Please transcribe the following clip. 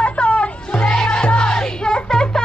Judecătorii! Este.